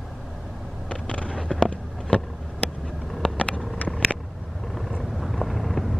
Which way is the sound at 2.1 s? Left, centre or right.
Left.